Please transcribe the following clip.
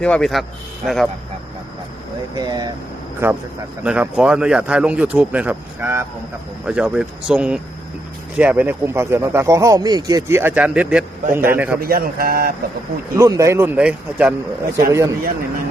เทวาพิทักษ์นะครับ ครับครับครับครับเผยแพร่ ครับ ศาสนา นะครับ ขออนุญาตถ่ายลง YouTube นะครับ ครับผมครับผม เราจะเอาไปส่งแชร์ไปในกลุ่มภาคเขื่อนต่างๆของเฮามีเกจิอาจารย์เด็ดๆองค์ไหนนะครับ สุริยันครับแล้วก็ผู้จี รุ่นใดรุ่นใดอาจารย์สุริยัน สุริยันเนี่ยนั่ง